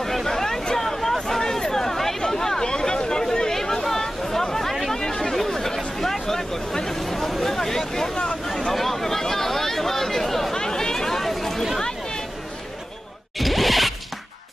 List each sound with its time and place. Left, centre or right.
0.0 s a sound: centre
0.7 s hubbub: centre
1.5 s chatter: centre
5.3 s hubbub: centre
7.0 s vehicle: centre
8.7 s a sound: centre
10.5 s chatter: left
13.4 s zipper: centre